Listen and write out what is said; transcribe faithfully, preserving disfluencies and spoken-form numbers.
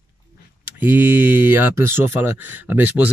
E a pessoa fala, a minha esposa.